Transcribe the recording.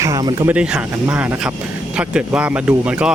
คามันก็ไม่ได้ห่างกันมากนะครับ ถ้าเกิดว่ามาดูมันก็